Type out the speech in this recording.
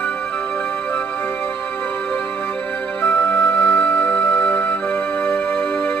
(no speech)